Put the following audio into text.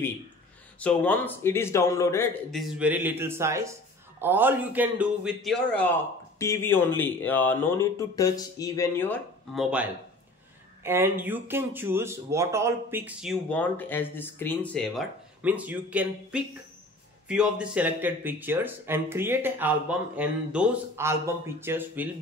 So once it is downloaded, this is very little size. All you can do with your TV only, no need to touch even your mobile. And you can choose what all pics you want as the screensaver. Means you can pick few of the selected pictures and create an album, and those album pictures will